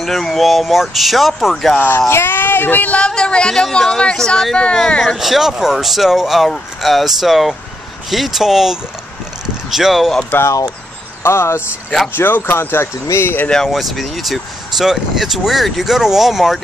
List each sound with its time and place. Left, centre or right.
0.0 s speech: centre
1.8 s speech: left
3.1 s speech: centre
5.0 s speech: centre
11.2 s speech: left
12.2 s speech: left
12.8 s speech: left
13.7 s speech: centre